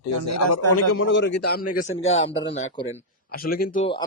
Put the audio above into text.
ঠিক আছে। আবার অনেকে মনে করে কিন্তু আপনি গেছেন গা, আমরা না করেন, আসলে কিন্তু।